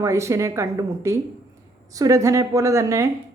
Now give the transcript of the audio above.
വൈശ്യനെ കണ്ടുമുട്ടി. സുരഥനെ പോലെ തന്നെ.